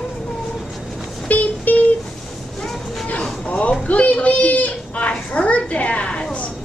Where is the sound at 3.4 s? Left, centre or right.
Left.